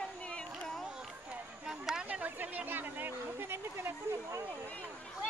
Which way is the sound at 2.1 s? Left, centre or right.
Right.